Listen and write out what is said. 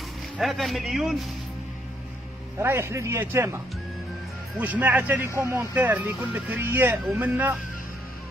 هذا مليون رايح لليتامى. وجماعة les commentaires اللي يقول لك رياء ومنا.